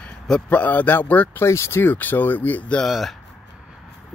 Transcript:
But that workplace too. So the